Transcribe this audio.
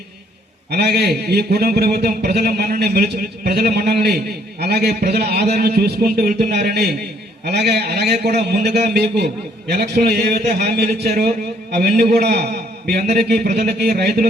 అలాగే ఈ కూటమి ప్రభుత్వం ప్రజల మన్ననల్ని అలాగే ప్రజల ఆదరణ చూసుకుంటూ వెళ్తున్నారని, అలాగే కూడా ముందుగా మీకు ఎలక్షన్లో ఏవైతే హామీలు ఇచ్చారో అవన్నీ కూడా మీ అందరికీ ప్రజలకి రైతులు.